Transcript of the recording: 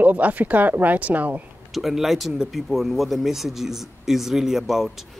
Of Africa right now. To enlighten the people on what the message is really about.